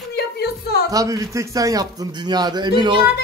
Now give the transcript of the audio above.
Yapıyorsun. Tabii bir tek sen yaptın dünyada, emin ol. Dünyada.